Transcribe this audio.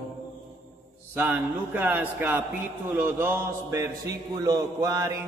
San Lucas capítulo 2, versículo 40.